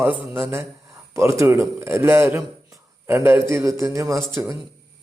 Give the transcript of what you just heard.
മാസം തന്നെ പുറത്തുവിടും. എല്ലാവരും 2025 മസ്റ്ററിങ്.